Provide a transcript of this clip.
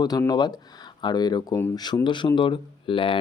ধন্যবাদ। আরও এরকম সুন্দর সুন্দর ল্যান্ড।